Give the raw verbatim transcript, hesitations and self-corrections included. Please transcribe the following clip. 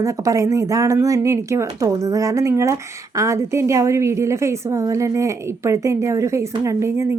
എന്നൊക്കെ പറയുന്നത് ഇതാണെന്ന് തന്നെ എനിക്ക് തോന്നുന്നു. കാരണം നിങ്ങൾ ആദ്യത്തെ എന്റെ ആ ഒരു വീഡിയോയിലെ ഫേസും അതുപോലെ തന്നെ ഇപ്പോഴത്തെ എന്റെ ആ ഒരു ഫേസും കണ്ടു കഴിഞ്ഞാൽ.